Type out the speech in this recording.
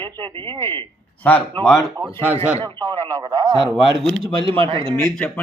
చేసేది. సార్ వాడు sir sir sir వాడి గురించి మళ్ళీ మాట్లాడదాం, మీరు చెప్పండి.